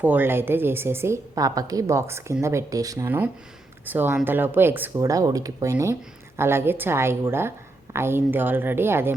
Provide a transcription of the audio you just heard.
Fold అయితే చేసేసి పాపకి బాక్స్ కింద పెట్టేసినాను. సో అంతలోపు ఎగ్స్ కూడా ఉడికిపోయినాయి. అలాగే చాయ్ కూడా అయింది ఆల్రెడీ. అదే.